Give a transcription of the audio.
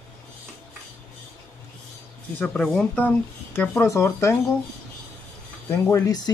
Si se preguntan qué procesador tengo, tengo el i5.